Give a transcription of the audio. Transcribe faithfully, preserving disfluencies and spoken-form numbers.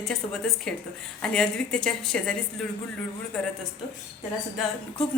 त्याच्यासोबतच खेळतो आणि अद्विक त्याच्या शेजारीच लुडबुड लुडबुड करत असतो. त्यालासुद्धा खूप.